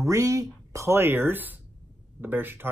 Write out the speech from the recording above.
Three players the Bears should target.